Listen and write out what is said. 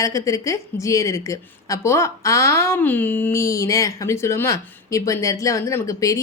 ஹரக்கத்து இருக்குது? ஜேர் இருக்குது. அப்போது ஆமீன அப்படின்னு சொல்லுவோமா? இப்போ இந்த இடத்துல வந்து நமக்கு பெரிய